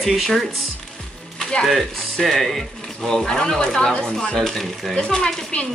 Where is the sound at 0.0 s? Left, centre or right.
Centre.